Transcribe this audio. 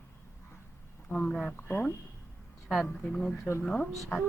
আমরা এখন 7 দিনের জন্য 7।